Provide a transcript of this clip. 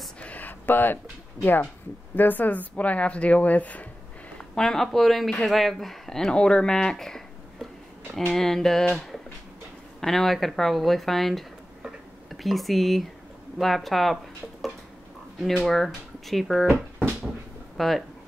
But yeah, this is what I have to deal with when I'm uploading because I have an older Mac, and I know I could probably find a PC, laptop, newer, cheaper, but.